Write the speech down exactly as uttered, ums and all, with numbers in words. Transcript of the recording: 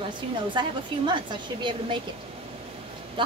Who knows? I have a few months. I should be able to make it. The